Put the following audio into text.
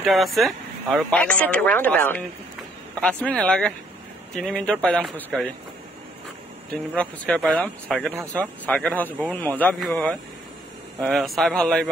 আছে আৰু পাই যাম। আৰু 5 মিনিট, 5 মিনিট নালাগে, 3 মিনিটত পাই যাম খোজকাঢ়ি। 3 মিনিটত খোজকাঢ়ি পাই যাম চাৰ্কিট হাউচৰ। চাৰ্কিট হাউচ বহুত মজা ভিউ হয়, চাই ভাল লাগিব।